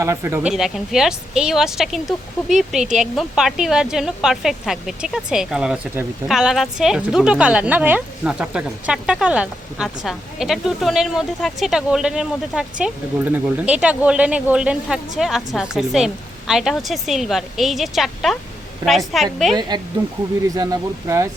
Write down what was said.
Colour fade হবে। এই দেখেন ভিউয়ার্স, এই ওয়াচটা কিন্তু খুবই প্রিটি, একদম পার্টি ওয়ার জন্য পারফেক্ট থাকবে, ঠিক আছে? কালার আছে এটার ভিতরে। কালার আছে দুটো কালার না ভাইয়া? না, চারটা কালার। চারটা কালার। আচ্ছা, এটা টু টোনের মধ্যে থাকছে, এটা গোল্ডেনের মধ্যে থাকছে। এটা গোল্ডেনে গোল্ডেন। এটা গোল্ডেনে গোল্ডেন থাকছে। আচ্ছা, সেম। আর এটা হচ্ছে সিলভার। এই যে চারটা প্রাইস থাকবে একদম খুবই রিজনেবল প্রাইস।